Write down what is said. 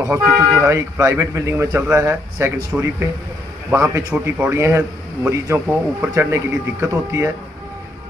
Hospital जो है एक प्राइवेट बिल्डिंग में चल रहा है, सेकंड स्टोरी पे। वहाँ पे छोटी पौड़ियाँ हैं, मरीजों को ऊपर चढ़ने के लिए दिक्कत होती है।